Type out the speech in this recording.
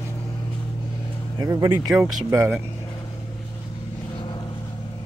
Everybody jokes about it.